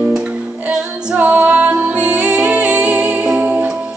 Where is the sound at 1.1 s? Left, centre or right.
Right.